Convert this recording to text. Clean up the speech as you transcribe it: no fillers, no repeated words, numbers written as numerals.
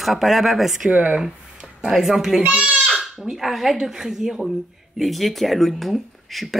Fera pas là-bas parce que, par exemple, l'évier. Oui, arrête de crier, Romy. L'évier qui est à l'autre bout, je suis pas